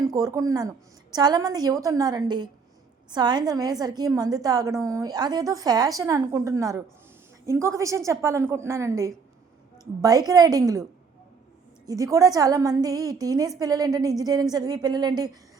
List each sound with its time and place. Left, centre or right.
0.0 s a woman's voice: centre
11.9 s a woman's voice: centre